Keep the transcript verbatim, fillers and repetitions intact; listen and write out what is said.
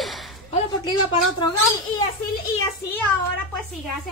Solo porque iba para otro hogar. Y, y así, y así ahora pues sí, gracias.